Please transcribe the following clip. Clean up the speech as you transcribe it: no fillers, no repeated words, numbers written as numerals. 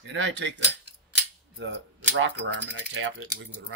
And then I take the rocker arm and I tap it, wiggle it around.